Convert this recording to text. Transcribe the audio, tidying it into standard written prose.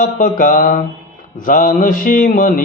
व्यापका जाणशी मनी.